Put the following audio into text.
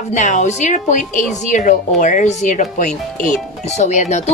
Now 0.80 or 0.8. So we have now